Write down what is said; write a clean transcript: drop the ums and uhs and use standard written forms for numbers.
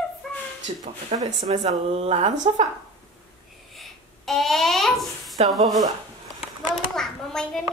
De ponta cabeça, mas é lá no sofá. É. Então vamos lá. Vamos lá, mamãe vai me